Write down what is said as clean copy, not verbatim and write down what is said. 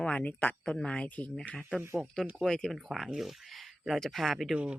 มื่อวานนี้ตัดต้นไม้ทิ้งนะคะ ต้นกกต้นกล้วยที่มันขวางอยู่ เราจะพาไปดู